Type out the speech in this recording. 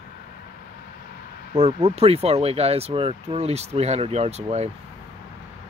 We're pretty far away, guys. We're at least 300 yards away.